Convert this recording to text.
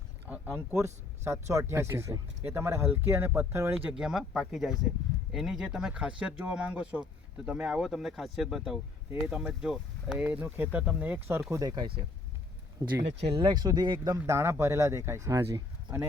અંકુર 788 છે. એ તમારે હલકી અને પથ્થરવાળી જગ્યામાં પાકી જાય છે. એની જે તમે ખાસિયત જોવા માંગો છો તો તમે આવો, તમને ખાસિયત બતાવું. એ તમે જો, એનું ખેતર તમને એક સરખું દેખાય છે અને છેલ્લે સુધી એકદમ દાણા ભરેલા દેખાય છે. અને